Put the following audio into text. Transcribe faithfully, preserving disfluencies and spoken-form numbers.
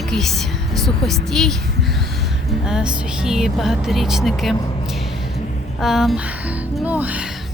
Якийсь сухостій, е, сухі багаторічники. А, ну,